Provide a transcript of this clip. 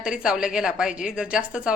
तरी चावला गेला पाहिजे. जर जास्त चावला.